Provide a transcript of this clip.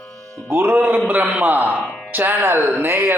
குருர் Brahma channel நேயர்.